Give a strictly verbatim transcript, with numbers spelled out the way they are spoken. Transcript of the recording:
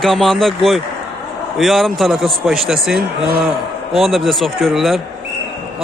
Komanda qoy yarım taraka supa işləsin. Yəni onu da bizə çox görürlər.